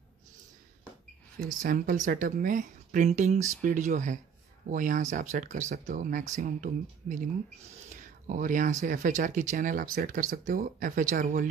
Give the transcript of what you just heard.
फिर sample setup में printing speed जो है वो यहाँ से आप सेट कर सकते हो, maximum to minimum. और यहाँ से FHR की चैनल आप सेट कर सकते हो, FHR volume.